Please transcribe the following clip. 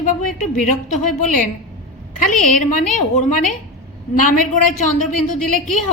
বাবু একটু বিরক্ত হয়ে বললেন, খালি এর মানে ওর মানে, নামের গোড়ায় চন্দ্রবিন্দু দিলে কি?